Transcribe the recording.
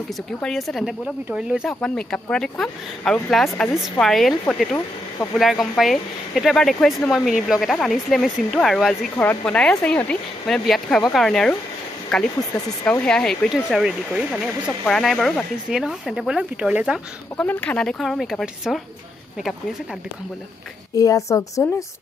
চকী চকীও পাৰি আছে। তেন্তে ব'লক ভিতৰলৈ লৈ যাওঁ, অকণমান মেকআপ কৰা দেখুৱাম। আৰু প্লাছ আজি spiral potato popular গম পায়েই, সেইটো এবাৰ দেখুৱাইছিলোঁ মই মিনি ব্লগ এটাত, আনিছিলে মেচিনটো আৰু আজি ঘৰত বনাই আছে সিহঁতি, মানে বিয়াত খুৱাবৰ কাৰণে। আৰু কালি ফুচকা চুচকাও সেয়া হেৰি কৰি থৈছে আৰু ৰেডি কৰি, মানে এইবোৰ চব কৰা নাই বাৰু, বাকী যিয়ে নহওক। তেন্তে ব'লক ভিতৰলৈ যাওঁ, অকণমান খানা দেখুৱাওঁ আৰু মেকআপ আৰ্টিষ্টৰ মেকআপ কৰি আছে তাক দেখুৱাম ব'লক। এয়া চাওকচোন।